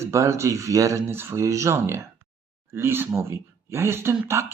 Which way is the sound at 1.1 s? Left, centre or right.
Right.